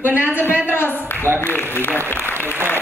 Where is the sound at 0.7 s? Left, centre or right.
Left.